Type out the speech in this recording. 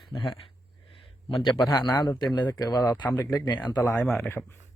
นะฮะ มันจะปะทะน้ำเต็มๆเลยถ้าเกิดว่าเราทำเล็กๆเนี่ยอันตรายมากนะครับ